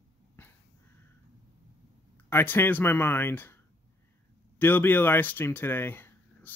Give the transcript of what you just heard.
I changed my mind. There'll be a live stream today.